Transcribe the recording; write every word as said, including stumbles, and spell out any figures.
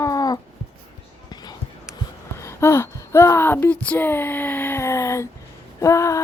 아, 아, 미친. 아.